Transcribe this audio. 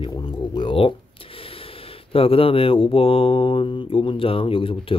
오는 거고요. 자, 그 다음에 5번 요 문장 여기서부터.